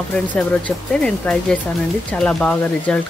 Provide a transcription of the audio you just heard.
Friends ఎవరో చెప్తే నేను ట్రై చేశానండి. చాలా బాగా రిజల్ట్.